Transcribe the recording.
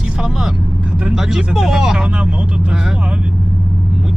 E fala, mano, tá tranquilo, tá de boa. Você tá com o carro na mão, tô suave. Muito.